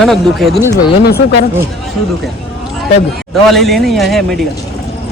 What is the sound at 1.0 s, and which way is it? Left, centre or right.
Speech, left.